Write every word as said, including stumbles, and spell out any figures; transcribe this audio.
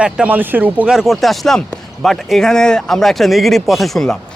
একটা মানুষের উপকার করতে আসলাম, বাট এখানে আমরা একটা নেগেটিভ কথা শুনলাম।